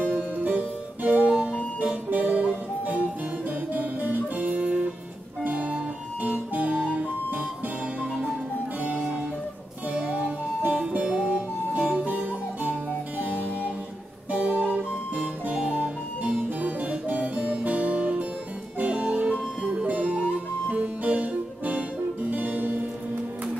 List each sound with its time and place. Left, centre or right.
0.0 s music: right
6.2 s guitar: right
8.0 s music: right